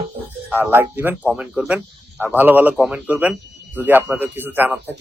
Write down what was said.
আর like দিবেন, comment করবেন, আর ভালো ভালো কমেন্ট করবেন। যদি আপনাদের কিছু জানার থাকে।